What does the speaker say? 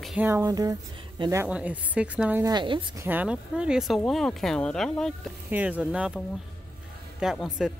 Calendar, and that one is $6.99. It's kind of pretty. It's a wall calendar. I like that. Here's another one. That one said